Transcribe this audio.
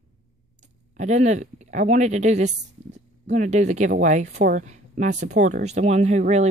I wanted to do this, going to do the giveaway for my supporters, the one who really